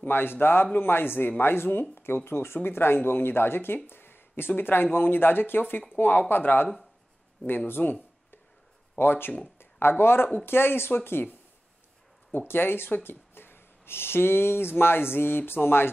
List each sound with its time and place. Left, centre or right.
0.0 s speech: left